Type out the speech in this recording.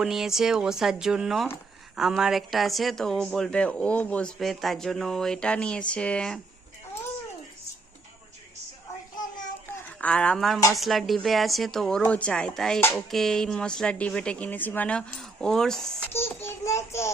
নিয়েছে বসার জন্য, আমার একটা আছে, তো ও বলবে ও বসবে, তার জন্য ও এটা নিয়েছে। আর আমার মশলার ডিবে আছে, তো ওরও চাই, তাই ওকে এই মশলার ডিবেটা কিনেছি, মানে ওর।